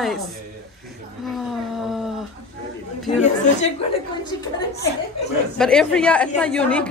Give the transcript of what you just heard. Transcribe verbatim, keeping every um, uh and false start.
Nice. Oh, beautiful. But every year इतना unique.